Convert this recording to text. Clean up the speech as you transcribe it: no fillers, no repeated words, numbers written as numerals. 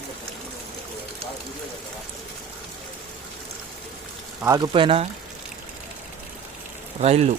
ఆగిపోయిన రైళ్ళు.